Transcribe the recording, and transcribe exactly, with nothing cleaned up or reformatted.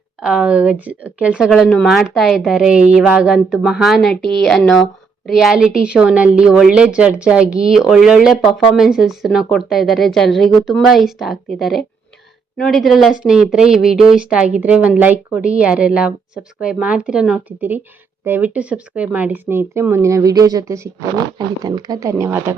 ಕೆಲಸಗಳನ್ನು ಮಾಡ್ತಾ ಇದ್ದಾರೆ. ಇವಾಗಂತೂ ಮಹಾನಟಿ ಅನ್ನೋ ರಿಯಾಲಿಟಿ ಶೋನಲ್ಲಿ ಒಳ್ಳೆ ಜಡ್ಜ್ ಆಗಿ ಒಳ್ಳೊಳ್ಳೆ ಪರ್ಫಾರ್ಮೆನ್ಸಸ್ನ ಕೊಡ್ತಾ ಇದ್ದಾರೆ. ಜನರಿಗೂ ತುಂಬ ಇಷ್ಟ ಆಗ್ತಿದ್ದಾರೆ. ನೋಡಿದ್ರಲ್ಲ ಸ್ನೇಹಿತರೆ, ಈ ವಿಡಿಯೋ ಇಷ್ಟ ಆಗಿದ್ದರೆ ಒಂದು ಲೈಕ್ ಕೊಡಿ. ಯಾರೆಲ್ಲ ಸಬ್ಸ್ಕ್ರೈಬ್ ಮಾಡ್ತೀರಾ ನೋಡ್ತಿದ್ದೀರಿ, ದಯವಿಟ್ಟು ಸಬ್ಸ್ಕ್ರೈಬ್ ಮಾಡಿ ಸ್ನೇಹಿತರೆ. ಮುಂದಿನ ವಿಡಿಯೋ ಜೊತೆ ಸಿಗ್ತೇನೆ. ಅಲ್ಲಿ ತನಕ ಧನ್ಯವಾದಗಳು.